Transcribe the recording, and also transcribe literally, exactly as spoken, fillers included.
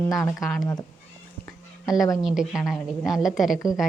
നിന്നാണ് കാണുന്നത്. നല്ല ഭംഗിയുണ്ട് കാണാൻ വേണ്ടി. പിന്നെ നല്ല തിരക്ക്.